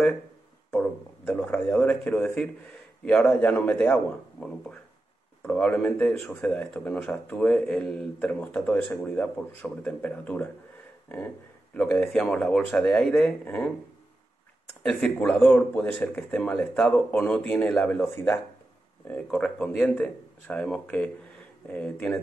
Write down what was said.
De los radiadores, quiero decir, y ahora ya no mete agua. Bueno, pues probablemente suceda esto, que nos actúe el termostato de seguridad por sobretemperatura, ¿eh? Lo que decíamos, la bolsa de aire, ¿eh? El circulador puede ser que esté en mal estado o no tiene la velocidad correspondiente. Sabemos que tiene